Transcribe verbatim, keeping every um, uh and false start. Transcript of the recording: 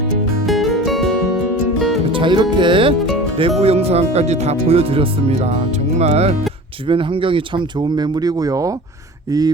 자, 이렇게 내부 영상까지 다 보여드렸습니다. 정말 주변 환경이 참 좋은 매물이고요. 이